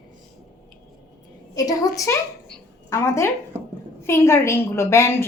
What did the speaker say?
এটা হচ্ছে আমাদের ফিঙ্গার রিংগুলো, ব্যান্ড।